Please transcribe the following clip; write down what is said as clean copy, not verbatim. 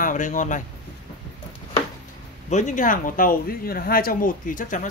Vào đây ngon lành. Với những cái hàng của tàu ví dụ như là 2 trong 1 thì chắc chắn nó.